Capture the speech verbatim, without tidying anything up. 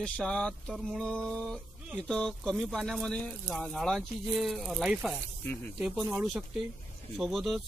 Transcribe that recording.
शहात्तरमुळं इथं कमी पाण्यामध्ये झा- झाडांची जे लाईफ आहे ते पण वाढू शकते. सोबतच.